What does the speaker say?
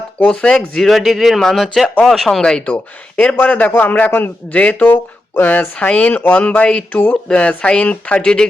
Cosec 0 ডিগ্রির মান হচ্ছে অসংজ্ঞায়িত। এরপরে দেখো, আমরা এখন যেহেতু sine 1/2 sine 30 degree।